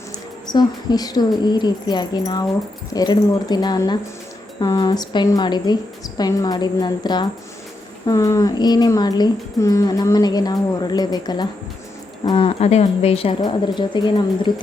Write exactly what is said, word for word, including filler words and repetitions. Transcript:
So ಇಷ್ಟು ಈ ರೀತಿಯಾಗಿ ನಾವು ಎರಡು ಮೂರು ದಿನಾನ ಸ್ಪೆಂಡ್ ಮಾಡಿದ್ವಿ. ಸ್ಪೆಂಡ್ ಮಾಡಿದ ನಂತರ ಏನೇ ಮಾಡಲಿ, ನಮ್ಮನೆಗೆ ನಾವು ಹೊರಡಲೇಬೇಕಲ್ಲ, ಅದೇ ಒಂದು ಬೇಜಾರು. ಅದ್ರ ಜೊತೆಗೆ ನಮ್ಮ ಧೃತಿ.